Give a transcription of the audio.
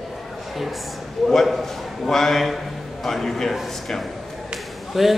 Yes. Why are you here at this camp? Well,